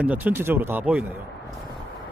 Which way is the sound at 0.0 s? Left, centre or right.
Centre.